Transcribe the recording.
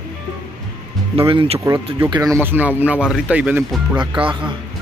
No venden chocolate, yo quería nomás una barrita y venden por pura caja.